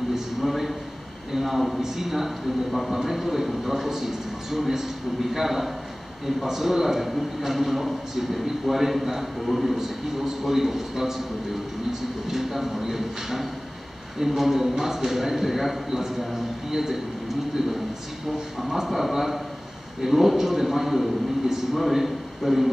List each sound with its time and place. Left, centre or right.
0.1 s a sound: centre
1.3 s a man's voice: centre
18.6 s a man's voice: centre